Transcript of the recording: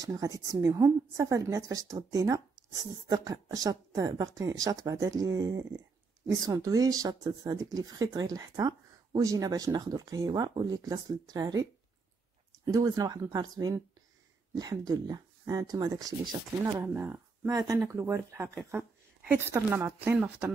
شنو غادي تسميوهم. صافي البنات، فاش تغدينا صدق شاط باقي شاط بعدا les sandwichs، شاط هذيك les frites غير لحتها، وجينا باش ناخذ القهيوه و les glaces للدراري. دوزنا واحد النهار زوين الحمد لله. ها أنتم داكشي اللي شاط لينا راه ما تناكلو والو في الحقيقة، حيت فطرنا معطلين ما فطرنا.